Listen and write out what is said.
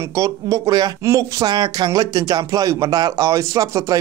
កូតបុករះមុខផ្សារខាងលិចចិញ្ចើមផ្លូវបណ្ដាលឲ្យស្លាប់ស្ត្រី។